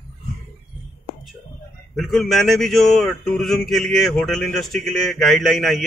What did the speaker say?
बिल्कुल, मैंने भी जो टूरिज्म के लिए, होटल इंडस्ट्री के लिए गाइडलाइन आई।